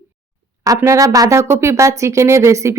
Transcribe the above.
আপনারা বাঁধাকপি বা চিকেনের রেসিপি।